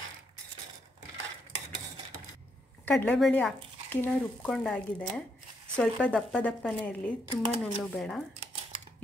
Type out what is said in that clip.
ಕಡಲೆಬೇಳೆ ಅಕ್ಕಿನ ರುಬ್ಕೊಂಡಾಗಿದೆ. ಸ್ವಲ್ಪ ದಪ್ಪ ದಪ್ಪನೇ ಇರಲಿ, ತುಂಬ ನುಣ್ಣು ಬೇಡ.